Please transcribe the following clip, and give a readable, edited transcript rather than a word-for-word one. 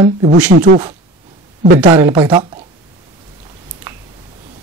ببوشنتوف بالدار البيضاء.